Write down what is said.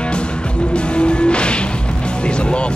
These are law.